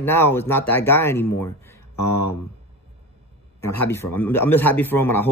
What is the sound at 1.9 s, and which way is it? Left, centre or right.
Speech, left.